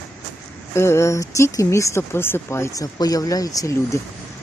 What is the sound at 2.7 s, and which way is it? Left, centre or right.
Speech, left.